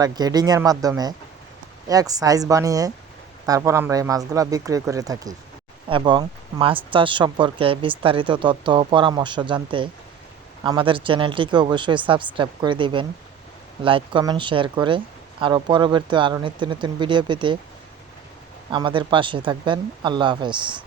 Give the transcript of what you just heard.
গ্রেডিংয়ের মাধ্যমে এক সাইজ বানিয়ে তারপর আমরা এই মাছগুলো বিক্রয় করে থাকি। এবং মাছ চাষ সম্পর্কে বিস্তারিত তথ্য ও পরামর্শ জানতে আমাদের চ্যানেলটিকে অবশ্যই সাবস্ক্রাইব করে দিবেন, like, comment, share করে আরও পরবর্তী আরও নিত্য নতুন ভিডিও পেতে আমাদের পাশে থাকবেন। আল্লাহ হাফেজ।